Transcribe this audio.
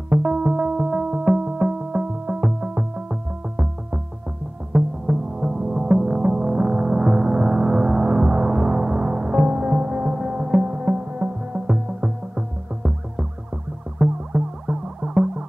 (no speech)